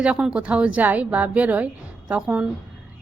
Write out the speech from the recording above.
যখন কোথাও যাই বা বেরোই তখন।